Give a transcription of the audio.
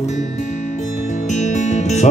(no speech)